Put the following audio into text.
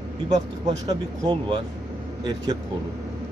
Bir baktık başka bir kol var. Erkek kolu.